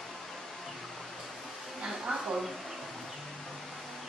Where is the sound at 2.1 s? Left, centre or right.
Right.